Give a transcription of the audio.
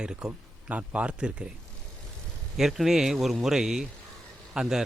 இருக்கும். நான் பார்த்திருக்கிறேன். ஏற்கனவே ஒரு முறை அந்த.